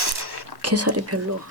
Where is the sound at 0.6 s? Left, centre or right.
Right.